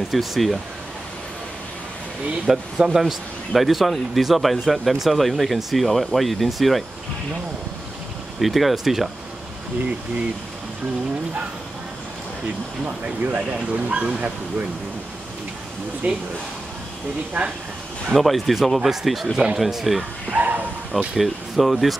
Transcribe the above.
Still see. That sometimes, like this one, dissolve by themselves, even they can see. Why you didn't see, right? No. You take out the stitch? He not like you like that, don't have to go and do. Did he cut? No, but it's dissolvable stitch, that's what I'm trying to say. Okay, so this